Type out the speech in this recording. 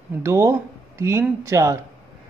2 3 4।